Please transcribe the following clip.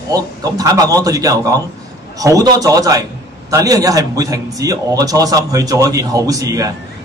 我咁坦白講，對住鏡頭講，好多阻滯，但係呢樣嘢係唔會停止我嘅初心去做一件好事嘅。